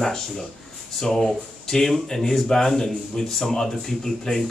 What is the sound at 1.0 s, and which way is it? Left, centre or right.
Speech, centre.